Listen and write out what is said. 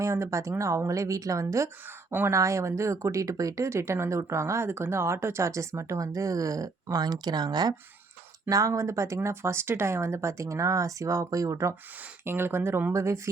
வந்து பார்த்திங்கன்னா, அவங்களே வீட்டில் வந்து உங்கள் நாயை வந்து கூட்டிகிட்டு போயிட்டு ரிட்டன் வந்து விட்ருவாங்க. அதுக்கு வந்து ஆட்டோ சார்ஜஸ் மட்டும் வந்து வாங்கிக்கிறாங்க. நாங்கள் வந்து பார்த்திங்கன்னா, ஃபஸ்ட்டு டைம் வந்து பார்த்திங்கன்னா சிவாவை போய் விட்றோம். எங்களுக்கு வந்து ரொம்பவே.